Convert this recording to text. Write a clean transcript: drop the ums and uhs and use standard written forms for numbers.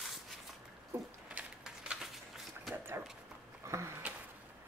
Ooh. Put that there.